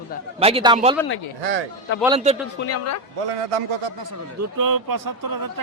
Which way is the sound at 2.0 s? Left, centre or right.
Centre.